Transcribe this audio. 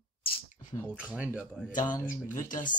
Haut rein dabei. Dann wird das.